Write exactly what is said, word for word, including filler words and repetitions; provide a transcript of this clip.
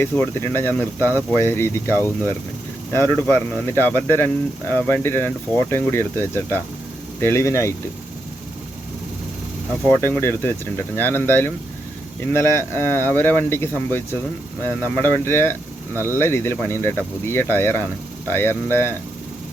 Case കൊടുത്തിട്ടുണ്ടെങ്കിൽ ഞാൻ നിർത്താതെ പോയ രീതിക്കാവും എന്ന് പറഞ്ഞു. ഞാൻ അവരോട് പറഞ്ഞു. എന്നിട്ട് അവരുടെ രണ്ട് വണ്ടിയുടെ രണ്ട് ഫോട്ടോയും കൂടി എടുത്ത് വെച്ചിട്ടാ, തെളിവിനായിട്ട് ആ ഫോട്ടോയും കൂടി എടുത്ത് വെച്ചിട്ടുണ്ട് കേട്ടോ. ഞാൻ എന്തായാലും ഇന്നലെ അവരെ വണ്ടിക്ക് സംഭവിച്ചതും നമ്മുടെ വണ്ടിയുടെ നല്ല രീതിയിൽ പണിയുണ്ട് കേട്ടോ. പുതിയ ടയറാണ്, ടയറിന്റെ.